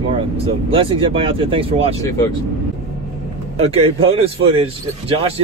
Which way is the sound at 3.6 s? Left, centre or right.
Centre.